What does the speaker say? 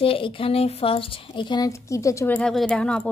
এখানে ফার্স্ট এখানে কিটের ছবি থাকবে, যেটা এখনো।